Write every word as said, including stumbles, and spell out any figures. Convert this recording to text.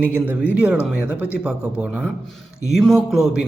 இன்றைக்கி இந்த வீடியோவில் நம்ம எதை பற்றி பார்க்க போனால், ஹீமோக்ளோபின்.